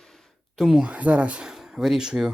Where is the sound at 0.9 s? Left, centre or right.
Centre.